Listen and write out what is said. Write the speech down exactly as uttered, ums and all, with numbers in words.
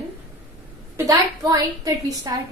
To that point that we start.